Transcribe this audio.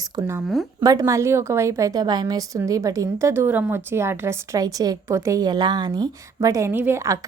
చేసుకున్నాము. బట్ మళ్ళీ ఒకవైపు అయితే భయం వేస్తుంది, బట్ ఇంత దూరం వచ్చి ఆ డ్రెస్ ట్రై చేయకపోతే ఎలా అని. But anyway.